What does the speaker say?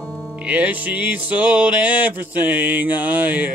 Yeah, she sold everything I